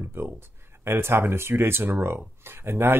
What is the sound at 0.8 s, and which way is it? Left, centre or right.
Speech, right.